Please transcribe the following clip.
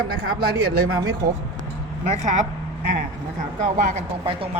นะครับ รายละเอียดเลยมาไม่ครบ นะครับ นะครับ ก็ว่ากันตรงไปตรงมา